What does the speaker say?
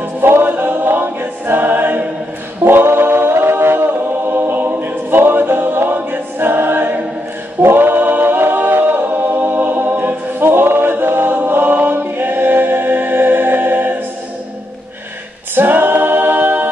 For the longest time. Whoa, for the longest time. Whoa, for the longest time.